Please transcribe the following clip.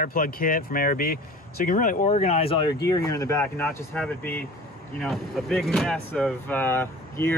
Plug kit from ARB. So you can really organize all your gear here in the back and not just have it be, you know, a big mess of gear.